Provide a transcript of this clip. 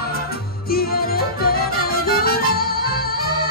Tiene pena y dolor.